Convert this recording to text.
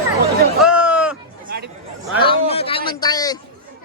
ओ, काय म्हणताय?